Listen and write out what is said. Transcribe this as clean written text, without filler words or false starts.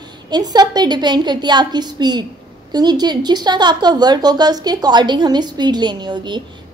इन सब पे डिपेंड करती है आपकी स्पीड, क्योंकि जिस तरह का आपका वर्क होगा उसके अकॉर्डिंग हमें स्पीड लेनी होगी।